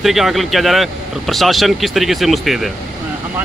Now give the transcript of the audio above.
तरीके आकलन किया जा रहा है और प्रशासन किस तरीके से मुस्तैद है?